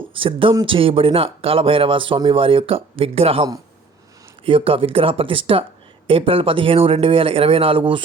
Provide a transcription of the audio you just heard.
సిద్ధం చేయబడిన కాలభైరవ స్వామి వారి యొక్క విగ్రహం. ఈ యొక్క విగ్రహ ప్రతిష్ట ఏప్రిల్ 15, 2024.